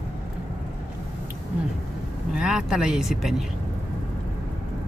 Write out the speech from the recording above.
Ah, tala yey si pen yi.